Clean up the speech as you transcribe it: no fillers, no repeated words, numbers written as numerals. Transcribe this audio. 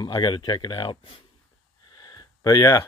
I got to check it out. But yeah,